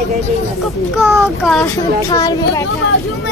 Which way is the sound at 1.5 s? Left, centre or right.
Centre.